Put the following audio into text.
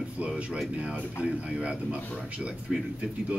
Flows right now, depending on how you add them up, are actually like $350 billion.